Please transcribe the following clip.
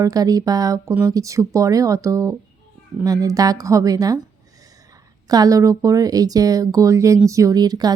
তরকারি বা কোনো কিছু পরে অত মানে দাগ হবে না। কালোর ওপর এই যে গোল্ডেন জরির কাজ।